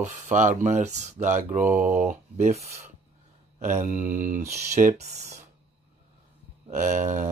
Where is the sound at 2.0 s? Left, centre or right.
Right.